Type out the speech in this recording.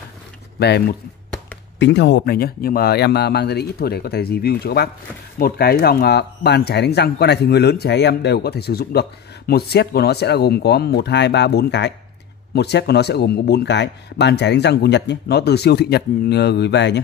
Về một tính theo hộp này nhé, nhưng mà em mang ra đây ít thôi để có thể review cho các bác. Một cái dòng bàn chải đánh răng, con này thì người lớn trẻ em đều có thể sử dụng được. Một set của nó sẽ là gồm có 1 2 3 4 cái. Một set của nó sẽ gồm có 4 cái. Bàn chải đánh răng của Nhật nhé, nó từ siêu thị Nhật gửi về nhé.